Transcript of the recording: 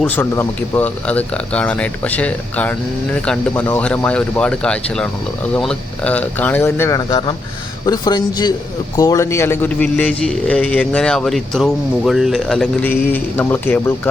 Rules ഉണ്ട് നമുക്കിപ്പോൾ അത് കാണാനായിട്ട്. പക്ഷേ കണ്ണിന് കണ്ട് മനോഹരമായ ഒരുപാട് കാഴ്ചകളാണുള്ളത്. അത് നമ്മൾ കാണുക തന്നെ വേണം. കാരണം ഒരു ഫ്രഞ്ച് കോളനി അല്ലെങ്കിൽ ഒരു വില്ലേജ് എങ്ങനെ അവർ ഇത്രയും മുകളിൽ, അല്ലെങ്കിൽ ഈ നമ്മൾ കേബിൾ